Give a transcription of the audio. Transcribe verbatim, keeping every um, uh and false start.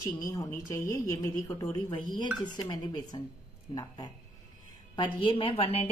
चीनी होनी चाहिए। ये मेरी कटोरी वही है जिससे मैंने बेसन नापा है, पर ये मैं वन एंड।